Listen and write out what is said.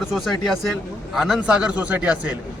Society असेल, Anandsagar society असेल.